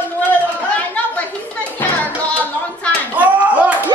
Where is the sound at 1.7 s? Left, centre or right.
Centre.